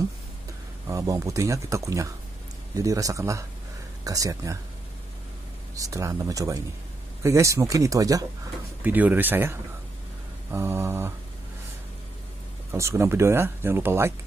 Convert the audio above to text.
Bawang putihnya kita kunyah. Jadi rasakanlah khasiatnya setelah Anda mencoba ini. Oke guys, mungkin itu aja video dari saya. Kalau suka dengan videonya, jangan lupa like.